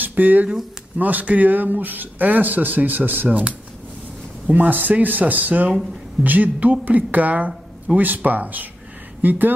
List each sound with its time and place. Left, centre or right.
0.0 s speech: right
4.5 s speech: right